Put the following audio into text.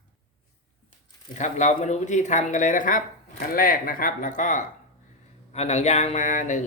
นะครับเรามาดูวิธีทำกันเลยนะครับขั้นแรกนะครับแล้วก็ เอาหนังยางมา1